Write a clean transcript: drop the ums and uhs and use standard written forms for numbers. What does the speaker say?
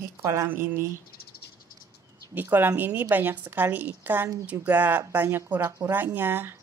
Kolam ini. Di kolam ini banyak sekali ikan, juga banyak kura-kuranya.